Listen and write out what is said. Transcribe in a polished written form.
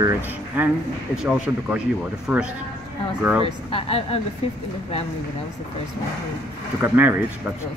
And it's also because you were the first I was girl. The first. I'm the fifth in the family, but I was the first one who to get married, but